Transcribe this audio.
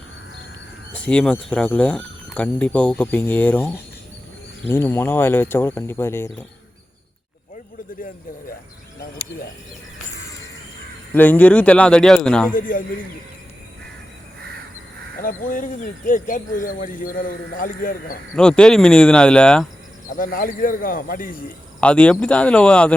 CMX fragile கண்டிப்பாக ஊக்கப்பு இங்கே ஏறும். மீன் முனை வாயில் வச்சா கூட கண்டிப்பாக அதில் ஏறிடும். பழுப்புட தெரியாது நான் குடிச்சத. இல்லை, இங்கே இருக்குது எல்லாம் தடியாகுதுண்ணா. தெரியும், அது மாதிரி இருக்குது. ஆனால் பூனை இருக்குது. கேட் போகுது மாட்டிக்கிச்சு. ஒரு நாள் ஒரு 4 கிலோ இருக்கும். நோ, தேடி மீன் இருக்குதுண்ணா அதில். அதான் 4 கிலோ இருக்கும் மாட்டிக்கிச்சு. அது எப்படி தான் அதில் அது.